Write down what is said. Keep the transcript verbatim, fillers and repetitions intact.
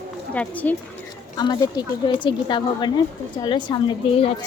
যাচ্ছি। আমাদের টিকিট রয়েছে গীতা ভবনের। তো চলো সামনের দিকে যাচ্ছি।